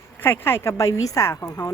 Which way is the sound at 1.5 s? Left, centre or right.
Left.